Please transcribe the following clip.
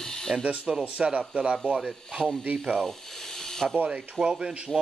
And this little setup that I bought at Home Depot. I bought a 12-inch long.